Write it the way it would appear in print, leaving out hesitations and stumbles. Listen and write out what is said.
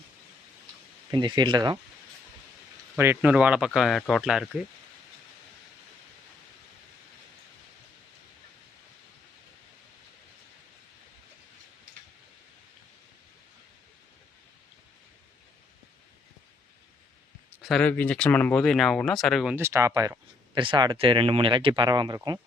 இந்த ஃபீல்டில் தான் ஒரு 800 வாழை பக்கம் டோட்டலாக இருக்குது. சருகுக்கு இன்ஜெக்ஷன் பண்ணும்போது என்ன ஆகும்னா சருகு வந்து ஸ்டாப் ஆயிரும். பெருசாக அடுத்து 2-3 இலைக்கு பரவாமல் இருக்கும்.